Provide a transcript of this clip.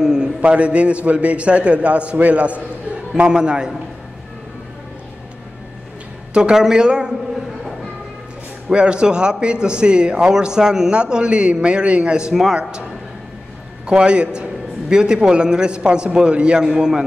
Pare Dennis will be excited as well as Mama Nai. To Carmela, we are so happy to see our son not only marrying a smart, quiet, beautiful, and responsible young woman.